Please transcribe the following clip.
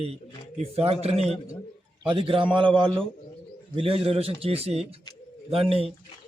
ఈ ఫ్యాక్టరీని 10 గ్రామాల వాళ్ళు విలేజ్ రెవల్యూషన్ చేసి దాన్ని.